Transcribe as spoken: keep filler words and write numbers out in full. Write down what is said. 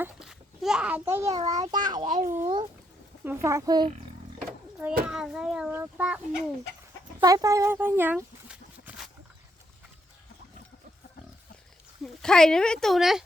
อย่าก็อย่าว่าได้ไอ้หู มาฝากเพิ่น อย่าก็อย่าว่าปะหมู ไปไปไปไปยัง ไข่ในไม่ตูนะ